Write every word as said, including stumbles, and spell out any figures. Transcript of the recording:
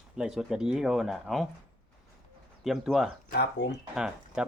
ไลฟ์สดก็ดีเขาน่ะเอาเตรียมตัว ครับผม อ่าจับ